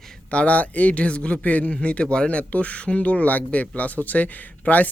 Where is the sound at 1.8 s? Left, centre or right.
Left.